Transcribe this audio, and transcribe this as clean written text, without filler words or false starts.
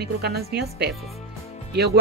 Colocar nas minhas peças. E eu